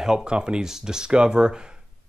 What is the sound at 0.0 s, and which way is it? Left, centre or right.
Speech, centre.